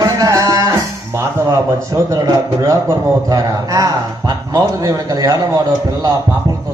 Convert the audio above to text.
మాధవ మత్స్యోదరుడ గురుడా కుర్మవతార పద్మావతి దేవుని కళ్యాణవాడు పిల్ల పాపలతో.